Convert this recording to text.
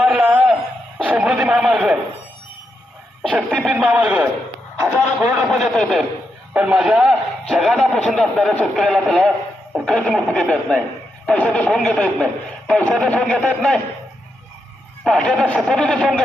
समृद्धी महामार्ग, शक्तीपीठ महामार्ग हजारो करोड रुपये देता येतात, पण माझ्या जगाला पसंत असणाऱ्या शेतकऱ्याला त्याला कर्जमुक्ती देता येत नाही, पैशाचं सोंग घेता येत नाही, पैशाचं सोंग घेता येत नाही, पहाटेचा शपथीचं सोंग.